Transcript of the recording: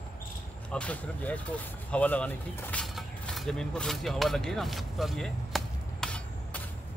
अब तो सिर्फ जो है इसको हवा लगानी थी, ज़मीन को थोड़ी सी हवा लगी ना तो अब ये।